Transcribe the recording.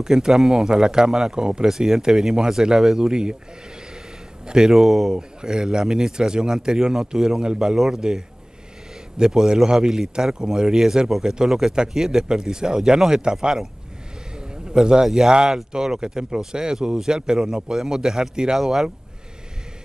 Que entramos a la Cámara como presidente, venimos a hacer la veeduría, pero la administración anterior no tuvieron el valor de poderlos habilitar como debería ser, porque esto es lo que está aquí es desperdiciado. Ya nos estafaron, ¿verdad? Ya todo lo que está en proceso judicial, pero no podemos dejar tirado algo.